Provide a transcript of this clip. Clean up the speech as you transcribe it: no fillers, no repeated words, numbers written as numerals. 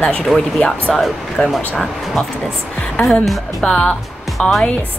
That should already be up, so go and watch that after this. But I